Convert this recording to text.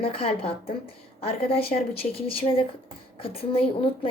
Kalp attım. Arkadaşlar, bu çekilişime de katılmayı unutmayın.